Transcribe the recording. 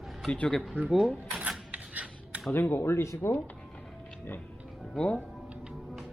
뒤쪽에 풀고 자전거 올리시고, 예, 그리고.